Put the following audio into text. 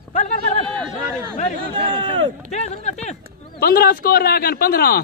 15 score रह गए, 15।